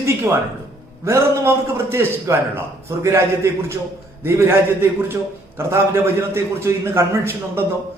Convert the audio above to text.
ചിന്തിക്കുവാനുള്ളൂ. വേറൊന്നും അവർക്ക് പ്രത്യാശിക്കുവാനുള്ള സ്വർഗരാജ്യത്തെക്കുറിച്ചോ ദൈവരാജ്യത്തെക്കുറിച്ചോ കർത്താവിന്റെ വചനത്തെക്കുറിച്ചോ ഇന്ന് കൺവെൻഷൻ ഉണ്ടെന്നോ